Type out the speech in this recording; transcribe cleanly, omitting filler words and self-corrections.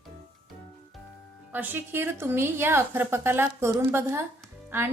अशी खीर तुम्ही या अखरपकाला करून बघा. आणि